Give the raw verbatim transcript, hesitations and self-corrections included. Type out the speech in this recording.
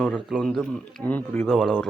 ஒரு இடத்துல வந்து மீன் பிடிக்க தான் வலை விட்றோம்.